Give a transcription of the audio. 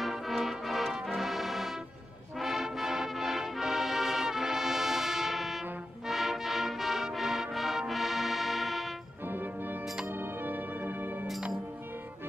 (no speech)